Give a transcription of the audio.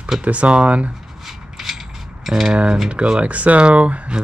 Put this on and go like so. And